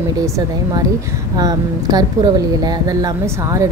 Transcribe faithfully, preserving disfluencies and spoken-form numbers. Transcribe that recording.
Remedies, அதே மாதிரி கற்பூரவள்ளி இலை அதெல்லாமே சாறு.